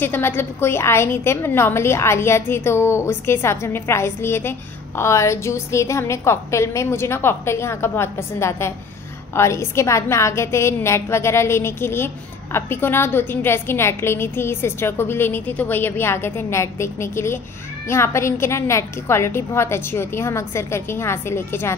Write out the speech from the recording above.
तो मतलब कोई आए नहीं थे, नॉर्मली आलिया थी तो उसके हिसाब से हमने फ्राइज़ लिए थे और जूस लिए थे हमने कॉकटेल में। मुझे ना कॉकटेल यहाँ का बहुत पसंद आता है। और इसके बाद में आ गए थे नेट वगैरह लेने के लिए। अप्पी को ना 2-3 ड्रेस की नेट लेनी थी, सिस्टर को भी लेनी थी, तो वही अभी आ गए थे नेट देखने के लिए। यहाँ पर इनके ना नेट की क्वालिटी बहुत अच्छी होती है, हम अक्सर करके यहाँ से लेके जाते।